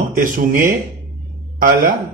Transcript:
Es un E a la